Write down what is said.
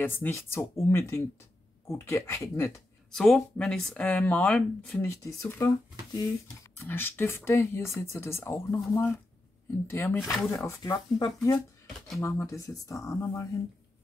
Jetzt nicht so unbedingt gut geeignet. So, wenn ich es mal, finde ich die super, die Stifte. Hier seht ihr das auch nochmal in der Methode auf glattem Papier. Dann machen wir das jetzt da auch nochmal hin.